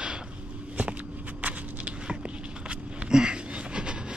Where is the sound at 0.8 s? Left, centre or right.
Right.